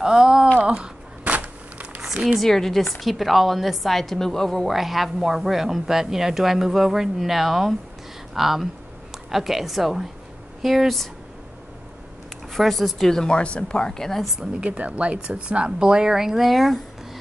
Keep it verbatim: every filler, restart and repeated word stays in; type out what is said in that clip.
Oh, it's easier to just keep it all on this side to move over where I have more room. But, you know, do I move over? No. Um, okay, so here's, first let's do the Morrison Park. And let's, let me get that light so it's not blaring there.